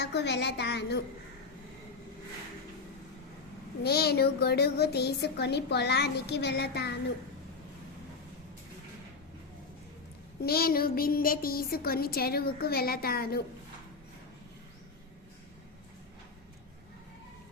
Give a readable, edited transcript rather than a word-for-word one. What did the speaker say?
వెళతాను. నేను గొడుగు తీసుకొని పొలానికి వెళతాను. నేను బిందె తీసుకొని చెరువుకు వెళతాను.